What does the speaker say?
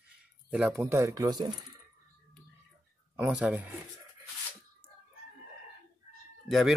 De la punta del closet. Vamos a ver. ¿Ya vieron?